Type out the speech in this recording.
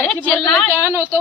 अरे चिल्ला। जान हो तो।